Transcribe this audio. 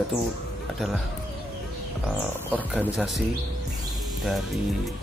Itu adalah organisasi dari